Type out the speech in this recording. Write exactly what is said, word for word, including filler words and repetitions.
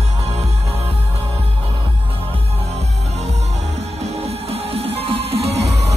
(no speech)